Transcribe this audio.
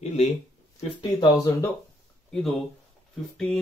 ಇಲ್ಲಿ 50,000, ಇದು 15.